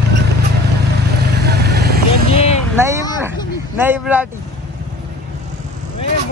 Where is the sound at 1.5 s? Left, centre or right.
Right.